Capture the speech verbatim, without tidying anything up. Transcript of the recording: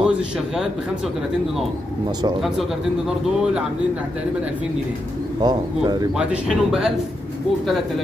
الجوز الشغال ب خمسة وتلاتين دينار. ما شاء الله. خمسة وتلاتين دينار دول عاملين تقريبا ألفين جنيه. آه تقريبا. وهتشحنهم ب ألف بقوا ب تلات آلاف.